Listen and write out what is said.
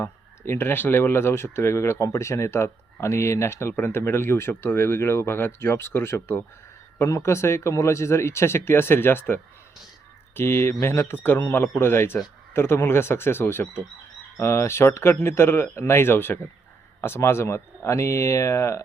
International लेवलला जाऊ शकतो, वेगवेगळ्या कॉम्पिटिशन येतात आणि नॅशनलपर्यंत मेडल घेऊ शकतो, वेगवेगळ्या विभागात जॉब्स करू शकतो. पण मग कसं आहे का, मुलाची जर इच्छाशक्ती असेल जास्त की मेहनतच करून मला पुढं जायचं, तर तो मुलगा सक्सेस होऊ शकतो. शॉर्टकटनी तर नाही जाऊ शकत, असं माझं मत. आणि.